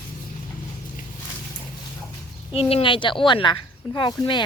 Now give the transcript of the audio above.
กินยังไงจะอ้วนล่ะ คุณพ่อคุณแม่